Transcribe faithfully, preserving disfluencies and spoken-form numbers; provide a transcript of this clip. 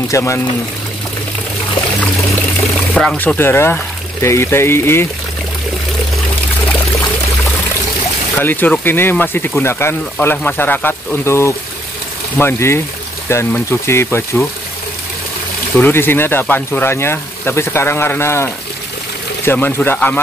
Zaman Perang Saudara D I T I I, Kali Curug ini masih digunakan oleh masyarakat untuk mandi dan mencuci baju. Dulu di sini ada pancurannya, tapi sekarang karena zaman sudah aman.